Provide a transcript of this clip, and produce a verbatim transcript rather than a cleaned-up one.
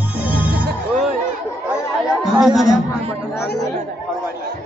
Mangesh Dada.